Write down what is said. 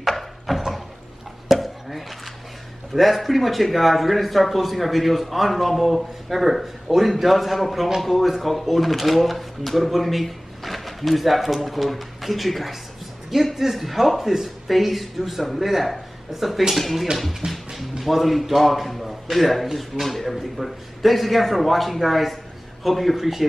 All right. But that's pretty much it, guys. We're going to start posting our videos on Rumble. Remember, Odin does have a promo code. It's called Odin the Bull. When you go to Bully Meat, use that promo code. Get your guys something. Get this, help this face do something. Look at that. That's the face only a motherly dog can love. Look at that. You just ruined everything. But thanks again for watching, guys. Hope you appreciate it.